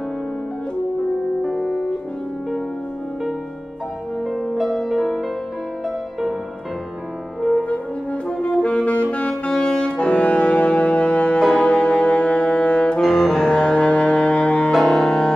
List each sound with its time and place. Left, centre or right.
1.4 s music: centre
4.2 s music: centre
4.6 s music: centre
7.5 s french horn: left
8.6 s saxophone: left
9.5 s brass instrument: centre
11.5 s music: left
13.0 s brass instrument: centre; by 14.7 s left
14.7 s music: centre